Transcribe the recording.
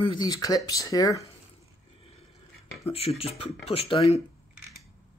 Move these clips here. That should just push down.